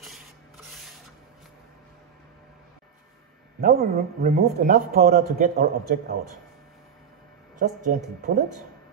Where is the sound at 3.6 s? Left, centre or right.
Right.